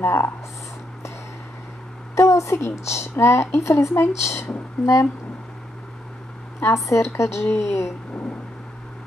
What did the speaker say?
Então é o seguinte, né? Infelizmente, né? Há cerca de